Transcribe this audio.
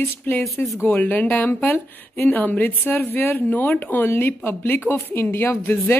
Place is Golden Temple in Amritsar, where not only public of India visit.